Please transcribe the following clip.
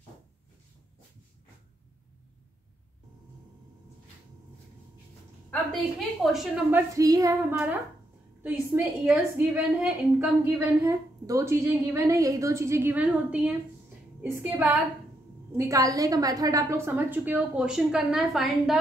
अब देखिए question number 3 है हमारा, तो इसमें ईयर्स गिवन है, इनकम गिवन है, दो चीजें गिवन है, यही दो चीजें गिवन होती हैं। इसके बाद निकालने का मेथड आप लोग समझ चुके हो। क्वेश्चन करना है, फाइंड the